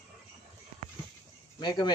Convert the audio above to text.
මේක මේ.